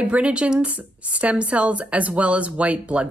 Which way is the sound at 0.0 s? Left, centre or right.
Right.